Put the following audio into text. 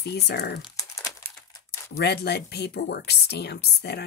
These are red lead paperwork stamps that